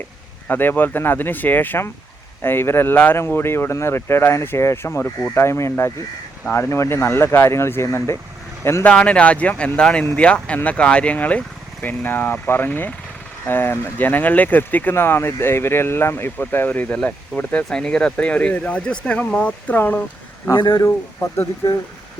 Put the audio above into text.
അതേപോലെ തന്നെ അതിന് ശേഷം ഇവരെല്ലാവരും കൂടി ഇവിടുന്ന് റിട്ടയർഡ് ആയതിനു ശേഷം ഒരു കൂട്ടായ്മ ഉണ്ടാക്കി നാടിന് വേണ്ടി നല്ല കാര്യങ്ങൾ ചെയ്യുന്നുണ്ട്. എന്താണ് രാജ്യം, എന്താണ് ഇന്ത്യ എന്ന കാര്യങ്ങൾ പിന്നെ പറഞ്ഞ് ജനങ്ങളിലേക്ക് എത്തിക്കുന്നതാണ് ഇവരെല്ലാം ഇപ്പോഴത്തെ ഒരു ഇതല്ലേ. ഇവിടുത്തെ സൈനികർ അത്രയും ഒരു രാജ്യസ്നേഹം മാത്രമാണ് ഇങ്ങനെ ഒരു പദ്ധതിക്ക്.